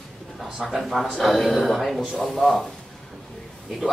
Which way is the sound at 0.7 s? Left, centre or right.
Centre.